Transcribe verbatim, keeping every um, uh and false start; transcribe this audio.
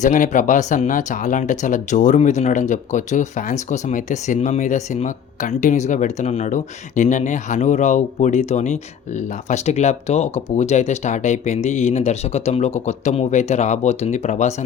నిజంగానే ప్రభాస్ అన్న చాలా అంటే చాలా జోరు మీద ఉన్నాడని చెప్పుకోవచ్చు. ఫ్యాన్స్ కోసం అయితే సినిమా మీద సినిమా కంటిన్యూస్గా పెడుతున్నాడు. నిన్ననే హను రాఘవపూడితోని ఫస్ట్ క్లాప్తో ఒక పూజ అయితే స్టార్ట్ అయిపోయింది. ఈయన దర్శకత్వంలో ఒక కొత్త మూవీ అయితే రాబోతుంది. ప్రభాస్.